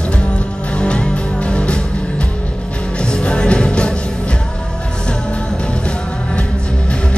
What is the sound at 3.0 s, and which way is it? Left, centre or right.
Music, centre.